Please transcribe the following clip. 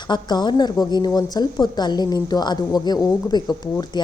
ಆ ಕಾರ್ನರ್ಗೆ ಹೋಗಿ ನೀವು ಒಂದು ಸ್ವಲ್ಪ ಹೊತ್ತು ಅಲ್ಲೇ ನಿಂತು ಅದು ಹೊಗೆ ಹೋಗಬೇಕು ಪೂರ್ತಿ.